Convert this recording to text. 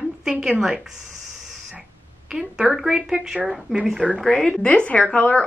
I'm thinking like second, third grade picture, maybe third grade. This hair color